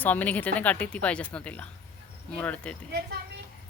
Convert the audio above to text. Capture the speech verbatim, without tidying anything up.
स्वामीने घेतले ना काठी, ती पाहिजेच ना तिला, मुरडते ते.